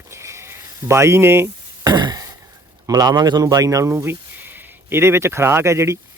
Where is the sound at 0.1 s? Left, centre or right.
Centre.